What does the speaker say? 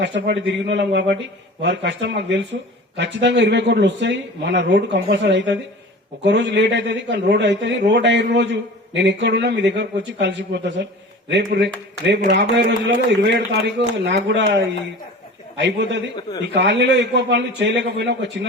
కష్టపడి తిరిగిన వాళ్ళం కాబట్టి వారి కష్టం మాకు తెలుసు. ఖచ్చితంగా 20 కోట్లు వస్తాయి. మన రోడ్డు కంపల్సరీ అవుతుంది. ఒక్కరోజు లేట్ అవుతుంది కానీ రోడ్డు అవుతుంది. రోడ్డు అయిన రోజు నేను ఎక్కడున్నా మీ దగ్గరకు వచ్చి కలిసిపోతా సార్. రేపు రాబోయే రోజుల్లో 27 తారీఖు నాకు కూడా అయిపోతుంది. ఈ కాలనీలో ఎక్కువ పనులు చేయలేకపోయినా ఒక చిన్న.